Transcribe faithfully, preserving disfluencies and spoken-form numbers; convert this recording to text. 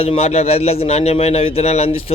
మాట్లాడుతూ రైతులకు నాణ్యమైన విత్తనాలు అందిస్తూ.